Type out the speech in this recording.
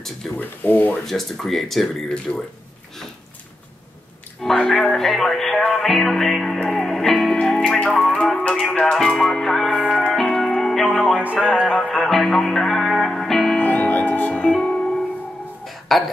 To do it, or just the creativity to do it. My girl ain't like, show me the name. Even though I'm locked up, you got all my time. You know inside, I feel like I'm dying. I ain't like this song.